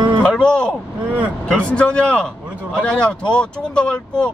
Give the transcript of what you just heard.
밟어. 결승전이야. 오른쪽으로. 아니, 아니야. 더 조금 더 밟고.